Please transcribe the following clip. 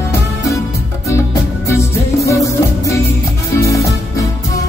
Stay close to me.